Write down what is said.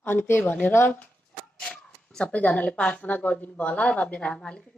अनि त्यही भनेर सबैजनाले प्रार्थना गरिदिनु भयो होला। र मेरो आमा अलिकति।